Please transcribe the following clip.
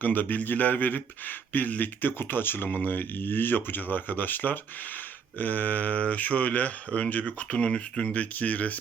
Hakkında bilgiler verip birlikte kutu açılımını yapacağız arkadaşlar. Şöyle önce bir kutunun üstündeki